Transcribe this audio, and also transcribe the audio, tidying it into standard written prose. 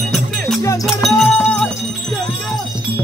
எங்கடா? எங்க?